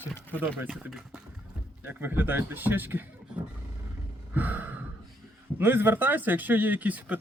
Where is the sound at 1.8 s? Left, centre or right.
Right.